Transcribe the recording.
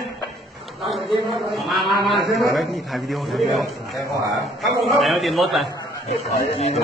มา ไว้พี่ถ่ายวิดีโอถ่ายวิดีโอ แจ้งข้อหา ไหนมาติดรถไป